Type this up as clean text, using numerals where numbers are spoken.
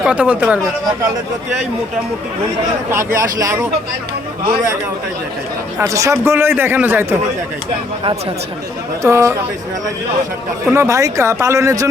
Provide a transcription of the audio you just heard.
কথা বলতে পারবে। সকালে যদি এই মোটামুটি ঘন্টা খানেক আগে আসলে আরো গরু 11টায় দেখাইতাম। আচ্ছা, সবগুলোই দেখানো যায় তো? দেখাইতাম। আচ্ছা আচ্ছা, তো কোনো ভাই পালনের জন্য।